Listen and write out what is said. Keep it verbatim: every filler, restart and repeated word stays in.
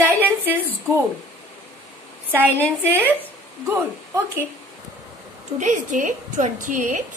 Silence is gold. Silence is gold. Okay. Today is day twenty-eight.